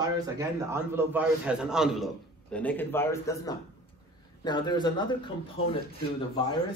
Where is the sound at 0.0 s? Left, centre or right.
Centre.